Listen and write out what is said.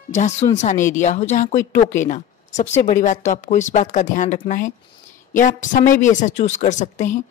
जहाँ सुनसान एरिया हो, जहाँ कोई टोके ना। सबसे बड़ी बात तो आपको इस बात का ध्यान रखना है, या आप समय भी ऐसा चूज़ कर सकते हैं।